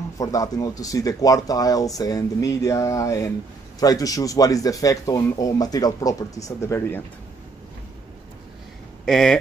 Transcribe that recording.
for that in order to see the quartiles and the media and try to choose what is the effect on material properties at the very end.